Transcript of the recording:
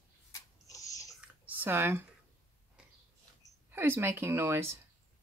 So, who's making noise?